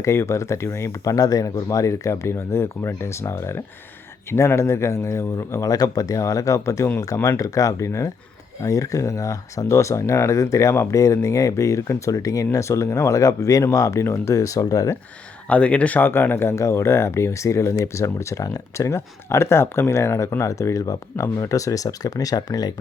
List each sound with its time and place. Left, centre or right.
0.0 s speech: left
7.0 s speech: left
15.4 s speech: centre; by 22.7 s left